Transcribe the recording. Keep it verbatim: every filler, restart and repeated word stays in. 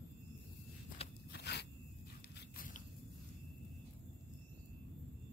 (no speech)